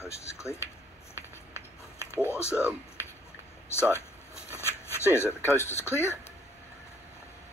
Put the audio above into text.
Coast is clear. Awesome. So, seeing as that the coast is clear,